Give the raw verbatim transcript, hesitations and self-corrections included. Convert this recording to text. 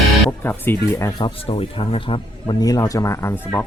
พบกับ ซี บี Airsoft Store อีกครั้งนะครับ วันนี้เราจะมา Unbox.